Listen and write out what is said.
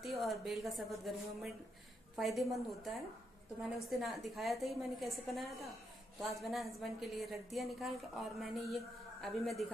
और बेल का शरबत गर्मियों में फ़ायदेमंद होता है। तो मैंने उस दिन दिखाया था ही मैंने कैसे बनाया था, तो आज मैंने हस्बैंड के लिए रख दिया निकाल के। और मैंने ये अभी मैं दिखा।